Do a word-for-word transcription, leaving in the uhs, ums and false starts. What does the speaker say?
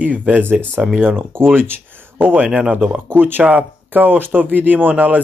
Veze sa Miljanom Kulić. Ovo je Nenadova kuća. Kao što vidimo, nalazi